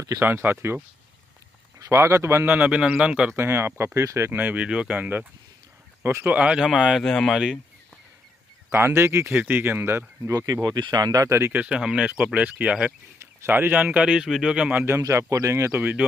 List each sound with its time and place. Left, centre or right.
0.2 s speech: right
1.8 s speech: right
2.4 s speech: centre
3.3 s speech: right
4.3 s speech: right
6.3 s speech: centre
8.7 s speech: right
10.4 s speech: right
11.5 s speech: centre
15.0 s speech: right
15.7 s speech: centre